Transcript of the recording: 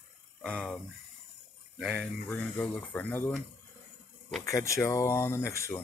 And we're going to go look for another one. We'll catch y'all on the next one.